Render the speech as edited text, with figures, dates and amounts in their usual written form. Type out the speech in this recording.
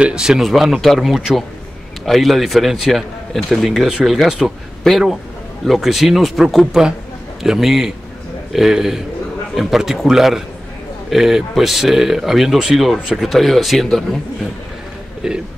Se nos va a notar mucho ahí la diferencia entre el ingreso y el gasto, pero lo que sí nos preocupa, y a mí en particular, habiendo sido secretario de Hacienda, ¿no?